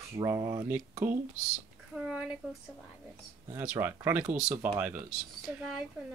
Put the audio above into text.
Chronicles? Chronicle Survivors. That's right, Chronicle Survivors. Survive.